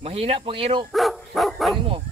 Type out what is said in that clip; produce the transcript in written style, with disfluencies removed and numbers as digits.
Mahina pang iro. Ano mo?